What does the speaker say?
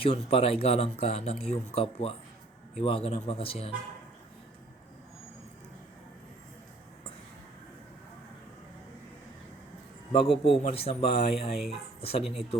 Para igalang ka ng iyong kapwa. Hiwaga ng Pangasinan. Bago po umalis ng bahay ay dasalin ito.